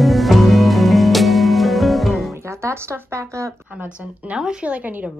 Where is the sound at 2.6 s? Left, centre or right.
Right.